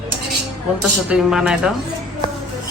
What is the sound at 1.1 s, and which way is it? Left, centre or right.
Speech, centre.